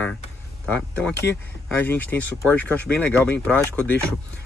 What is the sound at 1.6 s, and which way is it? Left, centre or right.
Speech, centre.